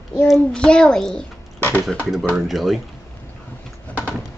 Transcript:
And jelly. It tastes like peanut butter and jelly.